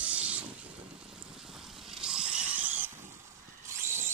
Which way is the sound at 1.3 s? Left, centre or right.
Centre.